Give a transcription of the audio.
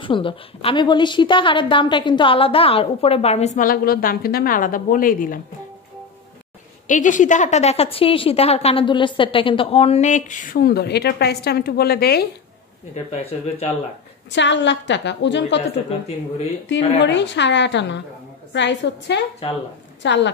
সুন্দর। আমি বলি সীতাহারের দামটা কিন্তু আলাদা, আর উপরে বার্মিজ মালাগুলোর দাম কিন্তু আমি আলাদা বলেই দিলাম। এই যে সীতাহারটা দেখাচ্ছি, সীতাহার কানের দুলের সেটটা কিন্তু অনেক সুন্দর। এটার প্রাইসটা আমি একটু বলে দেই। এটার প্রাইস আসবে 4 লাখ। 4 লাখ টাকা। ওজন কতটুকু? 3 ভরি। 3 ভরি 8.5 আনা। প্রাইস হচ্ছে 4 লাখ। 4 লাখ।